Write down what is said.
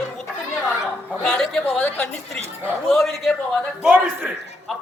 உத்தமையா வாழணும். கடைக்கே போவாத கன்னிஸ்திரி, கோவிலுக்கே போவாத கோபிஸ்திரி.